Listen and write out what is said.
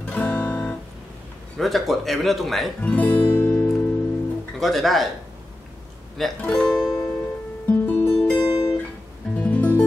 ไม่ว่าจะกด A minor ตรงไหน มันก็จะได้ เนี่ย